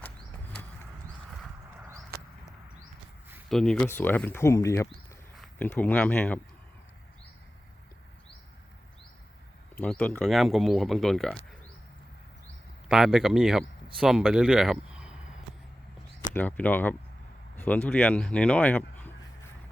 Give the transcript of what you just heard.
ตัวนี้ก็สวยครับเป็นพุ่มดีครับ เป็นพุ่มงามแห้งครับ บางต้นก็งามกว่าหมูครับ บางต้นก็ ตายไปกับมีครับ ซ่อมไปเรื่อยๆครับ นะครับพี่น้องครับ สวนทุเรียนน้อยๆครับ